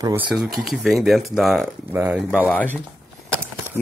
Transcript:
Pra vocês o que que vem dentro da embalagem.